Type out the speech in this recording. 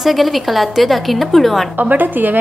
ගැල විකලත්වය දකින්න පුළුවන්. ඔබට.